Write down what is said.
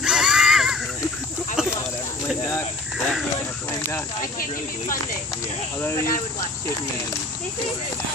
I would watch that. Lame duck. Yeah, lame duck. I can't give you funding. Yeah. But I Although he is would watch that. taking a This is.